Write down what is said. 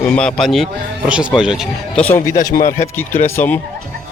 Ma pani, proszę spojrzeć. To są widać marchewki, które są.